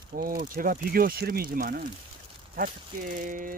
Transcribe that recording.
제가 비교 실험이지만은 5개.